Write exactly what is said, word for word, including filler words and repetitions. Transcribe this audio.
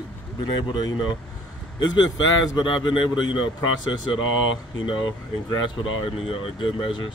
Been able to, you know, it's been fast, but I've been able to, you know, process it all, you know, and grasp it all in, you know, a good measure.